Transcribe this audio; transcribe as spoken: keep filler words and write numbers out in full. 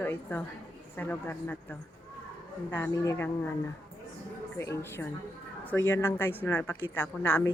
Ito, sa lugar na to. Ang dami nilang ano, creation. So, yun lang guys, yung ipakita ko na.